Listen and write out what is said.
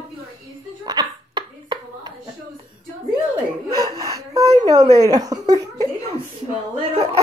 Really? I know they don't. They don't smell at all.